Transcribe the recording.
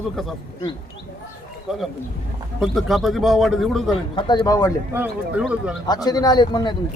कसा असतो सांगा ना तुम्ही. फक्त खताचे भाव वाढले एवढंच झालं. खताचे भाव वाढले. हा, फक्त एवढंच झालं. आजचे दिन आलेत म्हणणं आहे तुमचं.